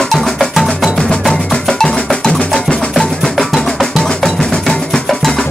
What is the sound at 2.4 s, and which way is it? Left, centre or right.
Music, centre.